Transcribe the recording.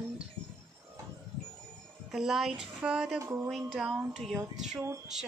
The light further going down to your throat.